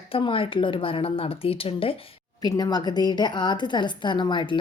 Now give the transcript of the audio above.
ശക്തമായിട്ടുള്ള ഒരു ഭരണം നടത്തിയിട്ടുണ്ട്. പിന്നെ മഗധയുടെ ആദ്യ തലസ്ഥാനമായിട്ടുള്ള